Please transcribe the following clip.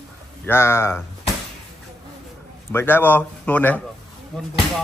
យ៉ាមិនដែរបងធ្ងន់ទេ? ងន់។